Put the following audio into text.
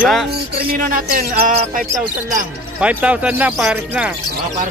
Yung krimino natin, 5,000 lang. 5,000 lang, pares na. Pares.